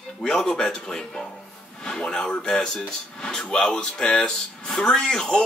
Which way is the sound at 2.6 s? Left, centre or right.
Centre.